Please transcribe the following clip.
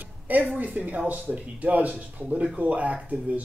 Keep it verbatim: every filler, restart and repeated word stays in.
Everything else that he does, his political activism,